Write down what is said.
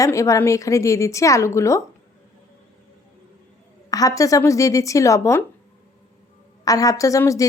এবার আমি এখানে দিয়ে দিচ্ছি আলুগুলো। হাফ চা চামচ দিয়ে দিচ্ছি লবণ আর হাফ চা চামচ দিয়ে